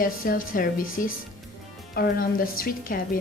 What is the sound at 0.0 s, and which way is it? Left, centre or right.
Speech, left.